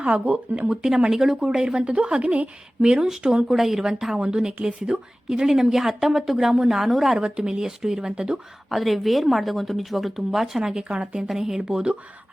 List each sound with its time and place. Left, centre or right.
0.0 s speech: right
0.7 s a woman's voice: centre; by 2.5 s right
2.8 s a woman's voice: centre
5.5 s a woman's voice: centre
7.2 s a woman's voice: centre
8.7 s a woman's voice: centre